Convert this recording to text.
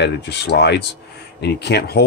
It just slides, and you can't hold.